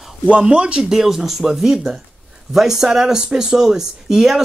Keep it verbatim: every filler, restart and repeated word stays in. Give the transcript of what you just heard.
O amor de Deus na sua vida vai sarar as pessoas e elas